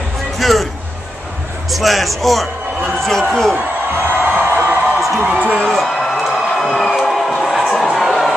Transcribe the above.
Security slash art. My name is Joe Cool. Let's give it a tear up.